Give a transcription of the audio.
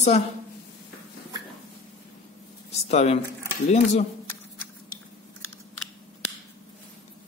Ставим линзу.